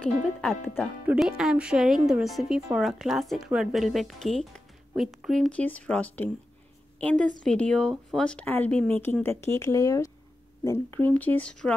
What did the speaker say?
Cooking with Arpita. Today I am sharing the recipe for a classic red velvet cake with cream cheese frosting. In this video, first I'll be making the cake layers, then cream cheese